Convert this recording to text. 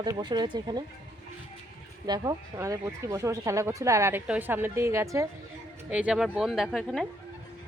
আমাদের বসে রয়েছে এখানে। দেখো আমাদের পুচকি বসে বসে খেলা করছিল, আর আরেকটা ওই সামনের দিকে গেছে। এই যে আমার বোন দেখো এখানে।